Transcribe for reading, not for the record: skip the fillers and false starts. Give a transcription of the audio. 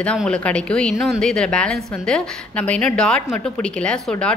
தான் உங்களுக்கு கிடைக்கும். இன்னும் வந்து இதில் பேலன்ஸ் வந்து நம்ம இன்னும் டாட் மட்டும் பிடிக்கல. So dot